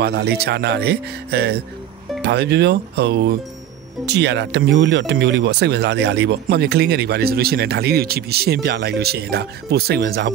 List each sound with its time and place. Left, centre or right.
0.0 s speech: right